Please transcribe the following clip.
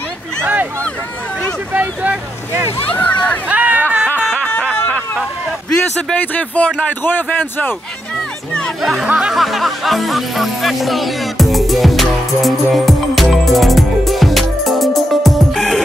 Hey, wie is er beter? Yes. Wie is er beter in Fortnite, Roy of Enzo?